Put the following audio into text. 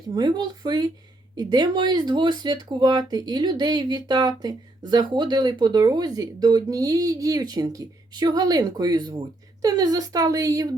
Ми, волхви, йдемо Різдво святкувати і людей вітати. Заходили по дорозі до однієї дівчинки, що Галинкою звуть, та не застали її.